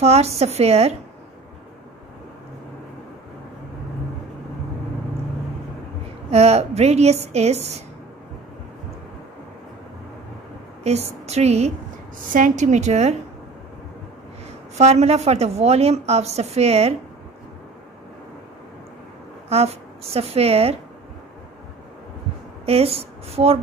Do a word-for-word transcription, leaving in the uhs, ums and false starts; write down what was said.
For sphere, uh, radius is is three centimeter. Formula for the volume of sphere of sphere is four.